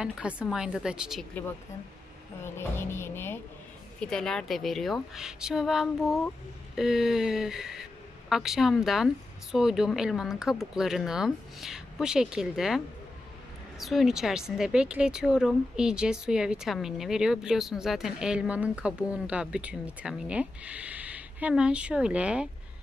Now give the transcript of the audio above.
Kasım ayında da çiçekli, bakın. Böyle yeni yeni fideler de veriyor. Şimdi ben bu akşamdan soyduğum elmanın kabuklarını bu şekilde suyun içerisinde bekletiyorum. İyice suya vitaminini veriyor. Biliyorsunuz zaten elmanın kabuğunda bütün vitamini. Hemen şöyle.